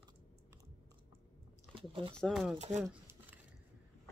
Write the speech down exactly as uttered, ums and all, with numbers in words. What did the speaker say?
It looks all good.